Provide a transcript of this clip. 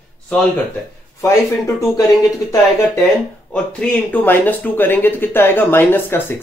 Solve करते हैं, 5 into 2 करेंगे तो कितना आएगा 10, और 3 इंटू -2 करेंगे तो कितना आएगा माइनस का 6।